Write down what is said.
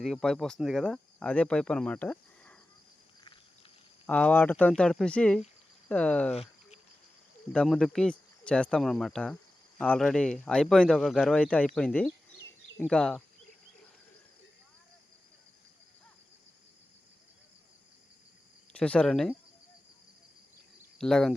ఇది పైప్ వస్తుంది కదా, అదే పైప్ అనమాట. ఆ వాటర్తో తడిపేసి దమ్ము దుక్కి చేస్తామన్నమాట. ఆల్రెడీ అయిపోయింది, ఒక గరువు అయితే అయిపోయింది. ఇంకా చూసారండి ఇలాగ.